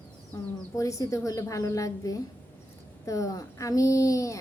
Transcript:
পরিচিত হলে ভালো লাগবে। তো আমি।